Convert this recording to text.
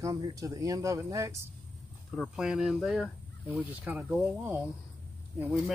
Come here to the end of it next, put our plant in there, and we just kind of go along and we